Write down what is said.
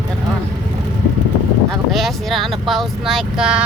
तर हा बघा, अशी रान पाऊस नाही का.